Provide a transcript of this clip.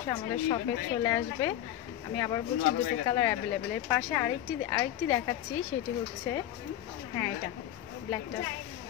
আমাদের শপে চলে আসবে। আমি আবার বলছি, দুটো কালার অ্যাভেলেবেল। এর পাশে আরেকটি দেখাচ্ছি, সেটি হচ্ছে, হ্যাঁ, এটা ব্ল্যাকটা।